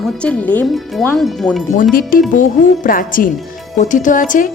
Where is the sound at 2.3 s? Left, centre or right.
Left.